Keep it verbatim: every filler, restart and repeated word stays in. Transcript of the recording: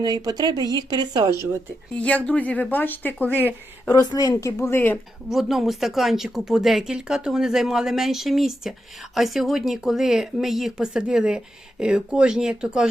Потреби їх пересаджувати. Як, друзі, ви бачите, коли рослинки були в одному стаканчику по декілька, то вони займали менше місця. А сьогодні, коли ми їх посадили кожні, як то кажуть,